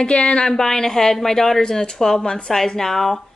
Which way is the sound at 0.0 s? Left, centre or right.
Left.